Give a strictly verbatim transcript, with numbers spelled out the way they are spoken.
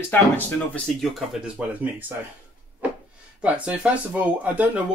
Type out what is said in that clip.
It's damaged, then obviously you're covered as well as me. So, right, so first of all, I don't know what